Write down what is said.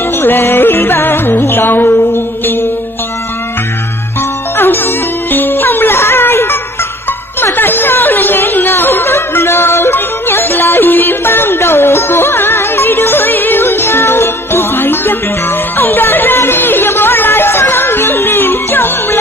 Lệ ban đầu. Ông là ai mà tại sao lại nghẹn ngào nức nở nhắc lại chuyện ban đầu của hai đứa yêu nhau? Có phải chăng ông đã ra đi và bỏ lại sau lưng những niềm trong?